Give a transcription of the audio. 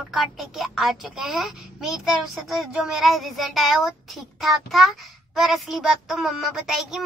काट के आ चुके हैं। मेरी तरफ से तो जो मेरा रिजल्ट आया वो ठीक ठाक था, पर असली बात तो मम्मा बताएगी।